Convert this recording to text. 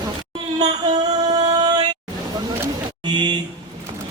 มาเอ้ย